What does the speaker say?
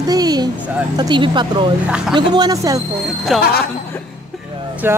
Eh. Saan? Sa TV Patrol. Yung kumuha ng cellphone. Char. Char.